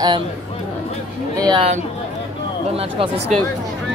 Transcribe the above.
The Magic Castle Scoop.